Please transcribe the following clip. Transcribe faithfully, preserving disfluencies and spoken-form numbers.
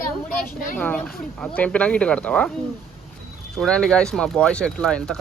ఆ, అది తెంపినాక ఇటు కడతావా? చూడండి గాయస్, మా బాయ్స్ ఎట్లా ఎంత.